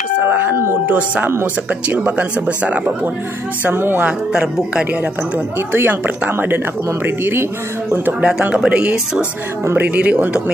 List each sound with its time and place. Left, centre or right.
0.2 s a sound: right
0.8 s speech: right
3.7 s a woman's voice: right
4.0 s speech: centre
5.7 s a woman's voice: right
8.5 s speech: centre